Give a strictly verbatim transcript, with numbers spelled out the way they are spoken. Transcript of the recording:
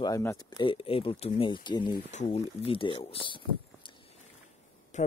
I'm not able to make any pool videos.